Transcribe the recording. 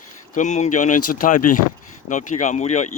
금문교는 주탑이 높이가 무려